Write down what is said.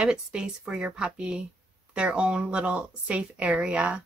Private space for your puppy, their own little safe area.